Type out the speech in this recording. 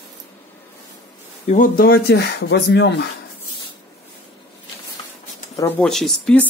И вот давайте возьмем рабочий список.